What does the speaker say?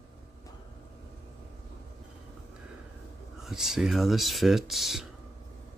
Let's see how this fits.